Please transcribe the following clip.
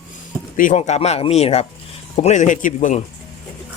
ตีของกลับมาก็มีนะครับ ผมเลยจะเฮ็ดคลิปให้เบิ่ง